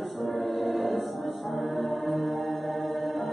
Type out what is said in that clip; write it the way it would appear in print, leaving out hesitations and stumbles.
Christmas.